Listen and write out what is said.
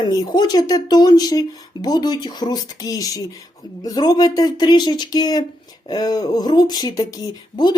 Хочете тонші, будуть хрусткіші. Зробите трішечки грубші такі, будуть.